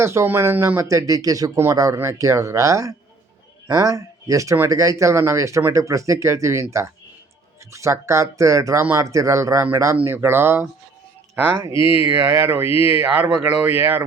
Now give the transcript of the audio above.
ಸೋಮಣ್ಣನ ಮತ್ತು DK Shivakumar ಅವ್ರನ್ನ ಕೇಳಿದ್ರ? ಹಾಂ, ಎಷ್ಟು ಮಟ್ಟಿಗೆ ಐತಲ್ವ, ನಾವು ಎಷ್ಟು ಮಟ್ಟಿಗೆ ಪ್ರಶ್ನೆ ಕೇಳ್ತೀವಿ ಅಂತ. ಸಖತ್ ಡ್ರಾಮಾ ಆಡ್ತೀರಲ್ರ ಮೇಡಮ್ ನೀವುಗಳು. ಹಾಂ, ಈ ಯಾರು ಈ ROಗಳು AR.